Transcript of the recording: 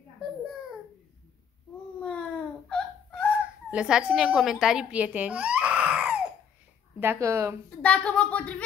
Lăsați-ne în comentarii, prieteni, dacă mă potrivesc.